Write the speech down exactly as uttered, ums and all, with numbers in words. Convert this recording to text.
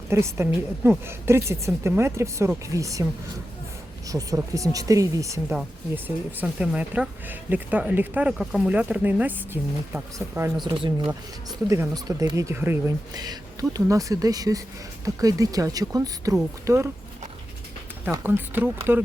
триста, мі- ну, тридцять сантиметрів, сорок вісім, що сорок вісім, чотири і вісім, да, якщо в сантиметрах. Ліхта, ліхтарик акумуляторний настінний, так, все правильно зрозуміла, сто дев'яносто дев'ять гривень. Тут у нас іде щось таке дитяче, конструктор. Так, конструктор.